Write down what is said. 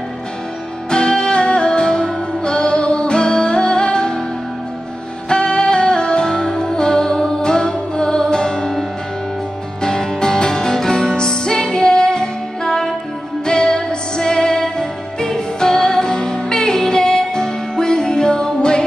Oh, oh, oh, oh, oh, oh. Sing it like you've never said it before. Mean it with your way.